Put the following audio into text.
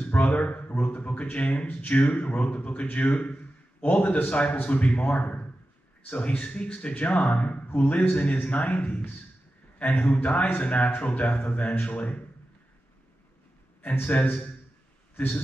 Brother, who wrote the book of James, Jude, who wrote the book of Jude. All the disciples would be martyred. So he speaks to John, who lives in his 90s and who dies a natural death eventually, and says, this is